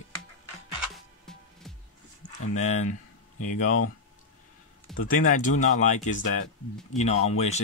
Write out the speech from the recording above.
And then here you go. The thing that I do not like is that, you know, on Wish,